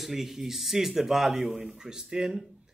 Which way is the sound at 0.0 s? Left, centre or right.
Centre.